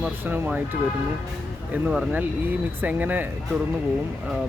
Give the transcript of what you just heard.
വിമർശനവുമായിട്ട് വരുന്നു എന്ന് പറഞ്ഞാൽ ഈ മിക്സ് എങ്ങനെ തുറന്നു പോവും?